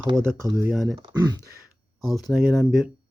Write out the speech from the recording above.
Havada kalıyor. Yani altına gelen bir